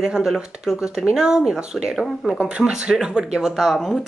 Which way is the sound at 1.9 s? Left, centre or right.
Centre.